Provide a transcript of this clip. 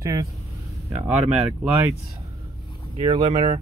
Got automatic lights, gear limiter.